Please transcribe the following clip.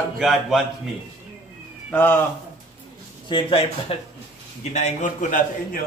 God wants me. Now, since I'm ginaingon ko na sa inyo,